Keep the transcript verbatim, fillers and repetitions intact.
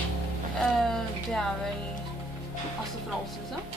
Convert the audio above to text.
Eh, det er vel altså fra oss, liksom?